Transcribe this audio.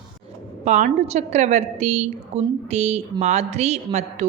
ಪಾಂಡು ಚಕ್ರವರ್ತಿ, ಕುಂತಿ, ಮಾದ್ರಿ ಮತ್ತು.